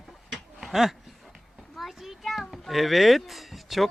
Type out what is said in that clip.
Heh. Başlayacağım. Evet. Çok.